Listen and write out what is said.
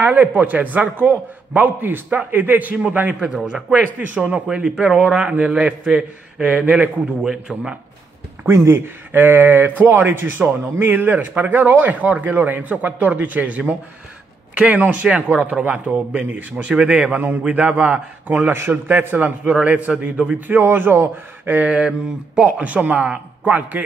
Poi c'è Zarco, Bautista e decimo Dani Pedrosa. Questi sono quelli per ora nelle Q2, insomma. Quindi fuori ci sono Miller, Espargaró e Jorge Lorenzo, 14º, che non si è ancora trovato benissimo. Si vedeva, non guidava con la scioltezza e la naturalezza di Dovizioso, un po', insomma, qualche